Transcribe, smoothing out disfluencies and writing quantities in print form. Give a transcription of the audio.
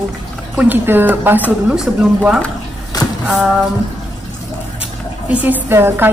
Pun kita basuh dulu sebelum buang. This is the